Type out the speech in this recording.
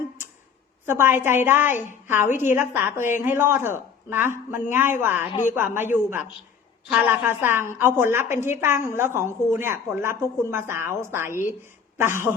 สบายใจได้ หาวิธีรักษาตัวเองให้รอดเถอะนะ มันง่ายกว่าดีกว่ามาอยู่แบบ คาราคาซัง เอาผลลัพธ์เป็นที่ตั้งแล้วของครูเนี่ย ผลลัพธ์พวกคุณมาสาวใส สาว